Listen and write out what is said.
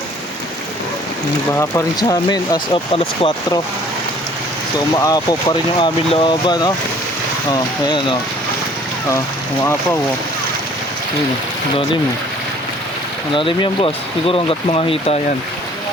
Baha pa rin sa amin as of alas 4. So umaapaw pa rin yung aming looban, no? Oh, ayan oh. Oh, umaapaw oh. Ayun, oh. Lalim oh. Malalim yan, boss. Siguro hanggat mga hita yan.